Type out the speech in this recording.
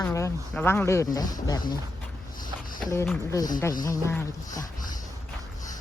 เลยระวังลื่นเด้อแบบนี้ ลื่นลื่นได้ง่ายๆดีจ้ะ